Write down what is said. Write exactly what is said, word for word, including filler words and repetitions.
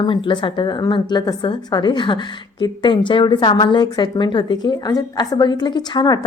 म्हटलं साठ म्हटलं तसं, सॉरी, की त्यांच्या एवढीच आम्हाला एक्साइटमेंट होती की म्हणजे असं बघितलं की छान वाटतं.